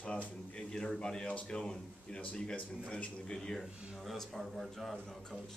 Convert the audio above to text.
Tough and get everybody else going, you know, so you guys can finish with a good year. You know, that's part of our job, you know, Coach.